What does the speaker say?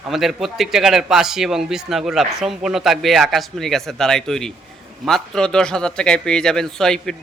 আমাদের প্রত্যেকটা কাঠের পাশি এবং বিছনাগুলো সম্পূর্ণ থাকবে আকাশমণি গাছের দ্বারাই তৈরি। মাত্র 10,000 টাকায় পেয়ে যাবেন 6 ফিট।